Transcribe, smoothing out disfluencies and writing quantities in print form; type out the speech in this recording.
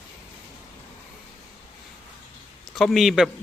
เขามีแบบ